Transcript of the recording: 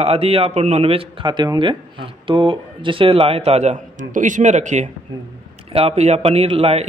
यदि आप नॉनवेज खाते होंगे तो जैसे लाएँ ताज़ा तो इसमें रखिए आप, या पनीर लाए।